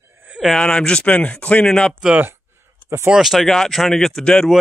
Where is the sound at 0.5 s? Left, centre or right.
Centre.